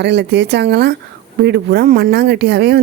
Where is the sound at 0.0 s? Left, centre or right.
Right.